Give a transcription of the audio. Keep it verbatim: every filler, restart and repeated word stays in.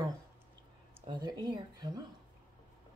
Other ear, come on.